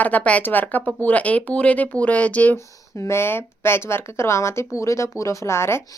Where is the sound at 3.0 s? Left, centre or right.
Left.